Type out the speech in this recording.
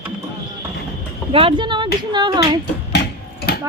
গাছ যেন আমার কিছু না হয়।